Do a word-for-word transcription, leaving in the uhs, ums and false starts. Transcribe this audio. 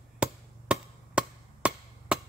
(no speech)